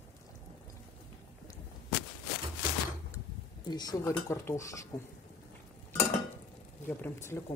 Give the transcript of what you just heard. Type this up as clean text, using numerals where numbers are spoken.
Еще варю картошечку. Я прям целиком.